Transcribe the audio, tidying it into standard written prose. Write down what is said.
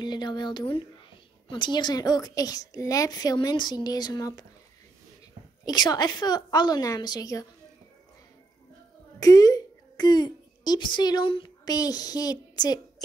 Willen dat wel doen. Want hier zijn ook echt lijp veel mensen in deze map. Ik zal even alle namen zeggen. Q, Q, Y, P, G, T.